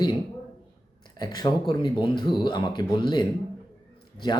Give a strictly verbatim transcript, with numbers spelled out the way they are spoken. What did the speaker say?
দিন এক সহকর্মী বন্ধু আমাকে বললেন যে।